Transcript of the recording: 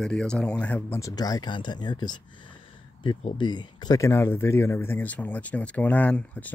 Videos. I don't want to have a bunch of dry content here because people will be clicking out of the video and everything. I just want to let you know what's going on, let you